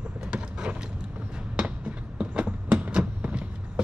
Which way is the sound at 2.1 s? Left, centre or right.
Right.